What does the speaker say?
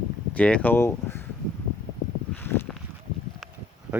เจ๊เขา